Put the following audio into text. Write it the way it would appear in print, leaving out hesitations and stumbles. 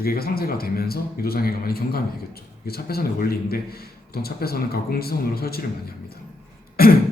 개가 상쇄가 되면서 유도장애가 많이 경감이 되겠죠. 이게 차폐선의 원리인데 보통 차폐선은 각공지선으로 설치를 많이 합니다.